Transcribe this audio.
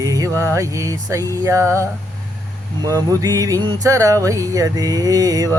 దేవా యేసయ్యా, మము దీవించరవయ్య దేవా.